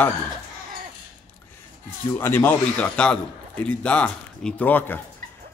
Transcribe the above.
E que o animal bem tratado, ele dá em troca.